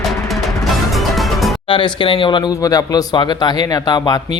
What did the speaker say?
SK 9 Yeola न्यूजमध्ये आपलं स्वागत आहे आणि आता बातमी.